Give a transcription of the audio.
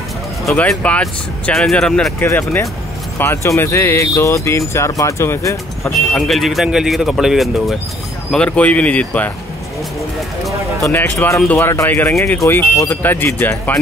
तो guys 5 challenger हमने रखे थे अपने, पांचों में से 1 2 3 4 पांचों में से, और अंकल जी भी थे, अंकल जी के तो कपड़े भी गंदे हो गए, मगर कोई भी नहीं जीत पाया। तो नेक्स्ट बार हम दोबारा ट्राई करेंगे कि कोई हो सकता है जीत जाए। पानी।